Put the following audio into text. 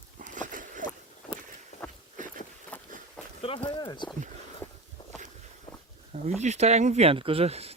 Trochę jest. Widzisz, tak jak mówiłem, tylko że